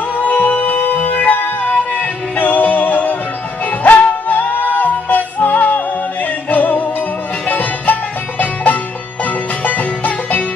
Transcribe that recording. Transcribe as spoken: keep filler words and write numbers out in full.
Lord, I've endured. How long must one endure?